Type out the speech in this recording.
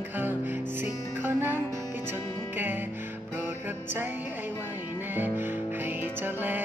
ข้างสิขอนางไปจนแก่โปรดรับใจไอ้ไว้แน่ให้เจ้าแล